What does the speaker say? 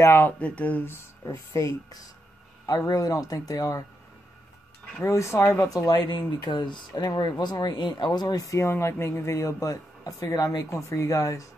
Doubt that those are fakes. I really don't think they are. Really sorry about the lighting because I wasn't really feeling like making a video, but I figured I'd make one for you guys.